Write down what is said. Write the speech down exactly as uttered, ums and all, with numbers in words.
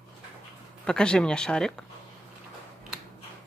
Покажи мне шарик.